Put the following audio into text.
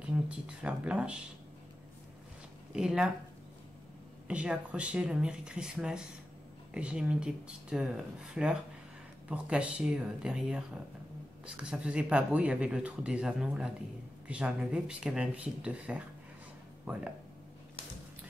Une petite fleur blanche. Et là, j'ai accroché le Merry Christmas et j'ai mis des petites fleurs pour cacher derrière, parce que ça faisait pas beau, il y avait le trou des anneaux là que j'ai enlevé puisqu'il y avait un fil de fer. Voilà.